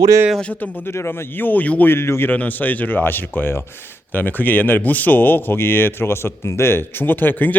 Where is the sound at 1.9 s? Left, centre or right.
Left.